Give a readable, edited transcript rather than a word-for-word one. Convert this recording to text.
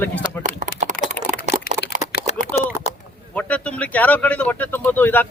ಇಷ್ಟಪಡ್ತೀನಿ. ಇವತ್ತು ಹೊಟ್ಟೆ ತುಂಬಲಿಕ್ಕೆ ಯಾರೋ ಕಡೆಯಿಂದ ಹೊಟ್ಟೆ ತುಂಬೋದು ಇದಾಗ್ತಾ.